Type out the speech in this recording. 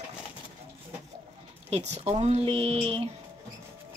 It's only